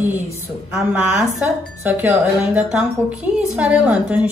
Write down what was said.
Isso, a massa, só que ó, ela ainda tá um pouquinho esfarelando, então a gente